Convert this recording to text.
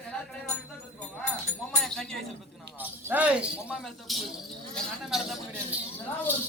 எல்லாரும் கல்யாணம் ஆகிட்டு தான் பெத்துக்குவாங்க. உங்க அம்மா என் கன்னி வயசுல பெத்துக்கினாங்க. ஏய், உங்க அம்மா மேல தப்பு, எங்க அண்ணன் மேல தப்பு கிடையாது. இதெல்லாம் ஒரு.